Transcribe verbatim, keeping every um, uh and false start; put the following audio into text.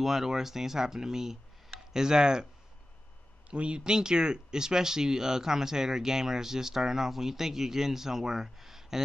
One of the worst things happened to me is that when you think you're, especially a commentator, gamer that's just starting off, when you think you're getting somewhere, and